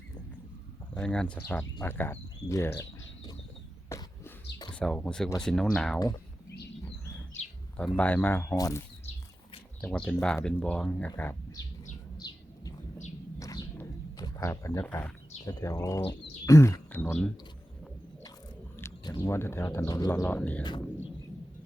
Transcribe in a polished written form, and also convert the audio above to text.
รายงานสภาพอากาศแย่ เช้ารู้สึกว่าสิหนาวๆ ตอนบ่ายมาฮ้อน จักว่าเป็นบ้าเป็นบออากาศ เก็บภาพบรรยากาศแถวๆ ถนน เลี้ยงงัวแถวๆ ถนนเลาะๆ นี่ครับ